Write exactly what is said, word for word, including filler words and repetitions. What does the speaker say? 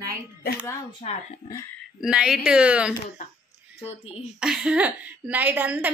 Night night అంతా.